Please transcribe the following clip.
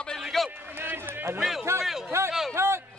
Bailey, go. Wheel, wheel, go. Cut.